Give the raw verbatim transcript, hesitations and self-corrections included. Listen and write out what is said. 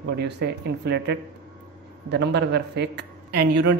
what do you say, inflated. The numbers are fake, and you don't